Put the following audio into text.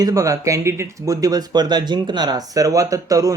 बघा, कॅन्डिडेट बुद्धिबळ स्पर्धा जिंकणारा सर्वात तरुण.